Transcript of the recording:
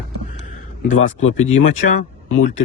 Два склопідіймача, мульти.